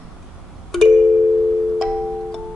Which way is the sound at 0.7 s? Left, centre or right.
Centre.